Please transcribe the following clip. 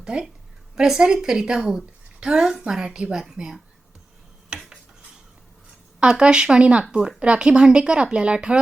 आहेत. प्रसारित करीत आहोत ठळक मराठी बातम्या. आकाशवाणी नागपूर. राखी भांडेकर आपल्याला ठळक.